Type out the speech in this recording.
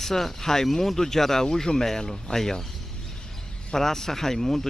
Raimundo de Araújo Melo, aí ó. Praça Raimundo